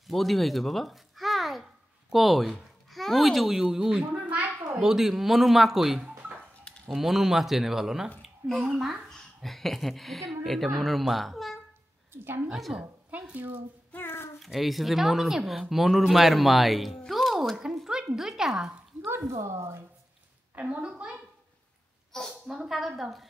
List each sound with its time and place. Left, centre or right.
0.0 s a sound: centre
3.7 s a woman's voice: centre
12.1 s a woman's voice: right
12.5 s speech: centre
13.3 s speech: right
13.9 s a sound: left
14.4 s speech: centre
17.0 s music: centre
17.7 s a sound: centre
18.1 s speech: centre
19.0 s speech: right
20.5 s a woman's voice: centre
22.1 s a woman's voice: centre
22.7 s speech: centre